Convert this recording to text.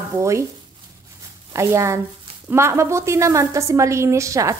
Baboy. Ayan. Mabuti naman kasi malinis siya at